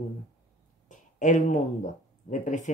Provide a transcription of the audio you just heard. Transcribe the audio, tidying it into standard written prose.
El mundo le presenta.